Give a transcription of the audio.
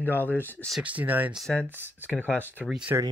$69. It's going to cost $3.39.